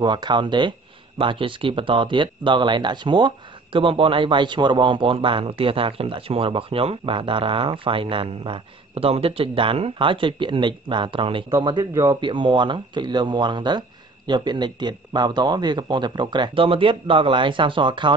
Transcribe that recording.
Account ទេបាទចុច skip បន្តទៀតដល់កន្លែងដាក់ឈ្មោះគឺបងប្អូនអាចវាយឈ្មោះរបស់បងប្អូនបានឧទាហរណ៍ថាខ្ញុំដាក់ឈ្មោះរបស់ខ្ញុំបាទ Dara Finance បាទបន្តមកទៀតចុច done ហើយចុចពាក្យ next បាទត្រង់នេះបន្តមកទៀតយកពាក្យ more ហ្នឹងចុចលើ more ហ្នឹងទៅយកពាក្យ next ទៀតបាទបន្តមកវាកំពុងតែ progress បន្តមកទៀតដល់កន្លែង Samsung account។